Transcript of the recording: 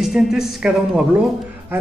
Asistentes, cada uno habló.